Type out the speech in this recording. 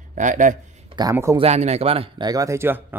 Đấy, đây, cả một không gian như này các bác này. Đấy, các bác thấy chưa?